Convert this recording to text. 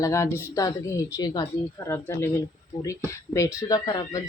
गादीसुद्धा आता घ्यायची, गादी खराब झाली बिलकुल पुरी, बेडसुद्धा खराब.